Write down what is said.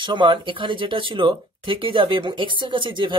সমান এখানে যেটা ছিল থেকে যাবে এবং এক্স এর কাছে যে।